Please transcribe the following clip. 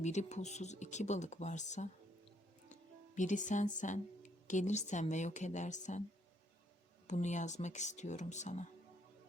Biri pulsuz iki balık varsa, biri sensen, gelirsen ve yok edersen, bunu yazmak istiyorum sana.